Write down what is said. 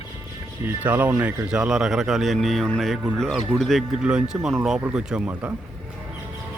ఈ చాలా ఉన్నాయి ఇక్కడ, చాలా రకరకాల అన్నీ ఉన్నాయి గుళ్ళు. ఆ గుడి దగ్గరలోంచి మనం లోపలికి వచ్చామన్నమాట.